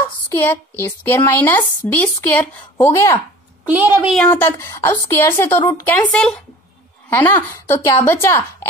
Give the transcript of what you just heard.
Square, a square minus b square हो गया। Clear अभी यहां तक? अब स्क्वायर से तो रूट कैंसिल है ना, तो क्या बचा?